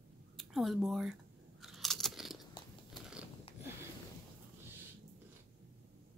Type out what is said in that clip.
I was bored.